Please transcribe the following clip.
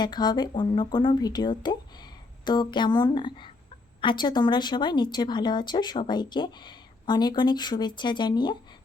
দেখা হবে অন্য কোনো ভিডিওতে। তো কেমন আছো তোমরা সবাই? নিশ্চয়ই ভালো আছো। সবাইকে অনেক অনেক শুভেচ্ছা জানিয়ে।